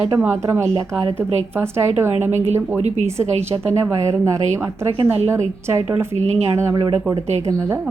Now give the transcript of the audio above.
മാത്രമല്ല, കാലത്ത് ബ്രേക്ക്ഫാസ്റ്റായിട്ട് വേണമെങ്കിലും ഒരു പീസ് കഴിച്ചാൽ തന്നെ വയറ് നിറയും. അത്രയ്ക്ക് നല്ല റിച്ചായിട്ടുള്ള ഫില്ലിംഗ് ആണ് നമ്മളിവിടെ കൊടുത്തേക്കുന്നത്.